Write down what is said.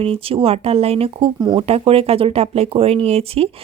নিচ্ছি। ওয়াটার লাইনে খুব মোটা করে কাজলটা অ্যাপ্লাই করে নিয়েছি।